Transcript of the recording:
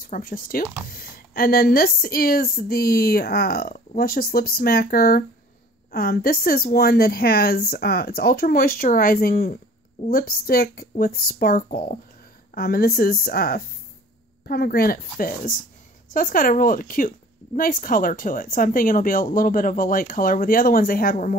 Scrumptious too. And then this is the Luscious Lipsmacker. This is one that has, it's ultra moisturizing lipstick with sparkle. And this is Pomegranate Fizz. So it's got a real cute, nice color to it. So I'm thinking it'll be a little bit of a light color, where the other ones they had were more